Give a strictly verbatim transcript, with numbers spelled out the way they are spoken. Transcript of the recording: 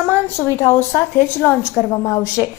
સમાન સુવિધાઓ સાથે જ લોન્ચ કરવામાં આવશે.